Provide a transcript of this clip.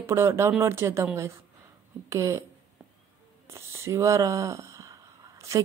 ఇప్పుడు డౌన్లోడ్ చేద్దాం guys. Okay, శివరా.